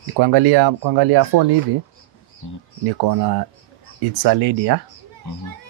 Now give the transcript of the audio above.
Kuangalia phone hivi, nikaona it's a lady, yeah?